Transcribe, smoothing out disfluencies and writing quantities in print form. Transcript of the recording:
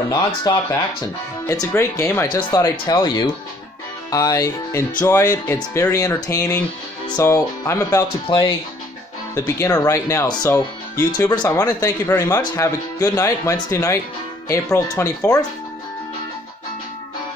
Non-stop action. It's a great game. I just thought I'd tell you. I enjoy it. It's very entertaining. So I'm about to play the beginner right now. So YouTubers, I want to thank you very much. Have a good night. Wednesday night, April 24th.